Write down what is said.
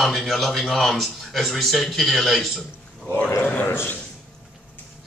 In your loving arms as we say, Kyrie eleison. Lord have mercy.